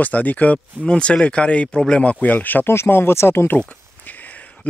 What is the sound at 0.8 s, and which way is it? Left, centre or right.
Speech, centre.